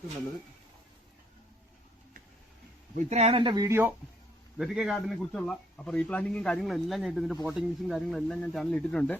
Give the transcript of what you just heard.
നല്ലത്. അപ്പോൾ ഇത്രയാണ് എന്റെ വീഡിയോ വെർട്ടിക്കൽ ഗാർഡനെ കുറിച്ചുള്ള. അപ്പോൾ റീപ്ലാന്റിങ്ങും കാര്യങ്ങളെല്ലാം ഞാൻ ഇതിന്റെ പോട്ടിങ്സും കാര്യങ്ങളെല്ലാം ഞാൻ ചാനലിൽ ഇട്ടിട്ടുണ്ട്.